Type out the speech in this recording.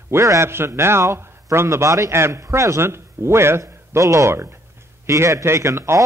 We're absent now from the body and present with the Lord. He had taken all.